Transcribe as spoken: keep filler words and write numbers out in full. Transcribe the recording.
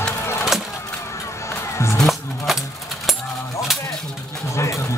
Zwróćmy uwagę na znakomitą technikę wojska.